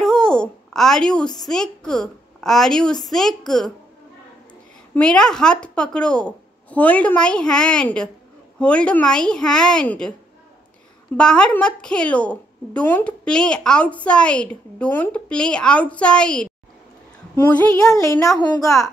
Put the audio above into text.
हो? Are you sick? Are you sick? मेरा हाथ पकड़ो। Hold my hand. Hold my hand. बाहर मत खेलो। Don't play outside. Don't play outside. मुझे यह लेना होगा।